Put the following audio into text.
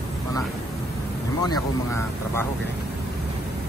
Mana mao ni ako mga trabaho kini.